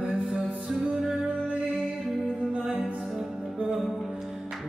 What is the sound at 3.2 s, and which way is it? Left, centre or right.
Music, centre.